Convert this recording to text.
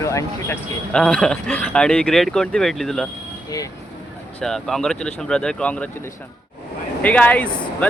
80%. आणि ग्रेड कोणती भेटली तुला? ए. अच्छा, congratulation brother, congratulation. Hey guys.